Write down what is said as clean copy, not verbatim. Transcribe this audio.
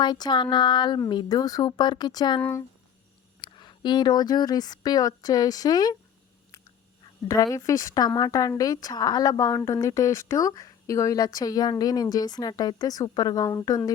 My channel Midhu super kitchen. ఈరోజు recipe వచ్చేసి dry fish టమాటా అండి. చాలా బాగుంటుంది టేస్ట్. ఇగో ఇలా చెయ్యండి, నేను చేసినట్టయితే సూపర్గా ఉంటుంది.